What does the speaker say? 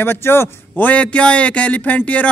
बच्चों वो ये क्या है, एक एलिफेंट ये।